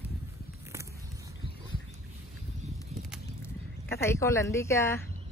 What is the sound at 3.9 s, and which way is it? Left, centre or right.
Speech, centre.